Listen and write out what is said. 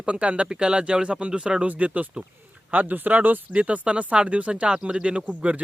पण कांदा पिकाला ज्यावेळेस आपण दुसरा डोस देत असतो, हा दुसरा डोस देत असताना 60 दिवसांच्या आतमध्ये देणं खूप गरजेचं.